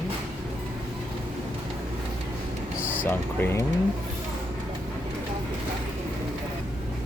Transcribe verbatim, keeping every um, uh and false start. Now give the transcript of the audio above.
선크림.